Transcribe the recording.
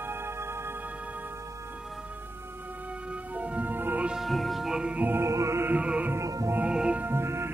Lass uns von neuem auf.